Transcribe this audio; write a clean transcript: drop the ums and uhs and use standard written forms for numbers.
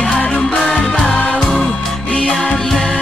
Harum berbau biar.